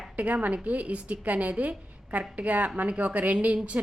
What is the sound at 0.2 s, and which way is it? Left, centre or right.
A woman's voice, right.